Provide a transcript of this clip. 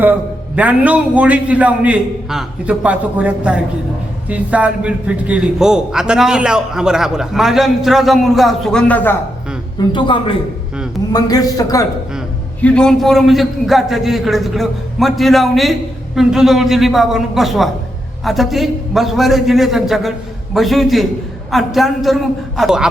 92 ओळीची लावणी तिथं पाच खोऱ्यात तयार केली, ती चाल बिल फिट केली. हो, आता ती लाव. हा, बरं, हा, बोला. माझ्या मित्राचा मुलगा सुगंधाचा पिंटू कांबळे, मंगेश सकट, ही दोन पोरं म्हणजे गात्याचे इकडे तिकडं. मग ती लावणी पिंटू जवळ दिली, बाबांनो बसवा. आता ती बसवायला दिले त्यांच्याकडे, बसवते आणि त्यानंतर मग हो.